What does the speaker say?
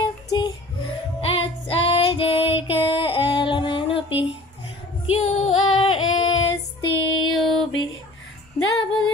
F, G, H, I, J, K, L, M, N, O, P, Q, R, S, T, U, V, W.